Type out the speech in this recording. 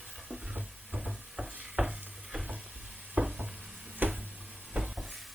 (no speech)